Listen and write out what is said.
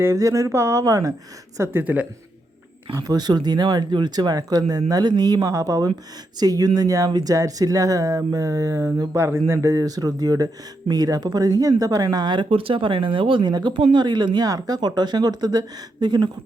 രേവതി പറഞ്ഞൊരു പാവമാണ് സത്യത്തിൽ. അപ്പോൾ ശ്രുതിനെ വിളിച്ച് വഴക്ക് വന്നു, എന്നാലും നീ മഹാപാപം ചെയ്യുമെന്ന് ഞാൻ വിചാരിച്ചില്ല എന്ന് പറയുന്നുണ്ട് ശ്രുതിയോട് മീര. അപ്പോൾ പറയും, നീ എന്താ പറയണത്, ആരെക്കുറിച്ചാണ് പറയണത്? ഓ നിനക്കിപ്പോൾ ഒന്നും അറിയില്ല, നീ ആർക്കാ കൊട്ടേഷൻ കൊടുത്തത്? ചോദിക്കുന്നു.